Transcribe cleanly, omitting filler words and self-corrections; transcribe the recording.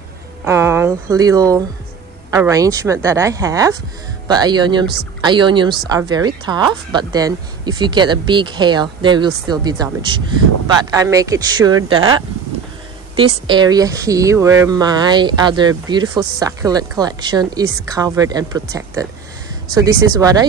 little arrangement that I have. But aeoniums are very tough, but then if you get a big hail, they will still be damaged. But I make it sure that this area here where my other beautiful succulent collection is covered and protected. So this is what I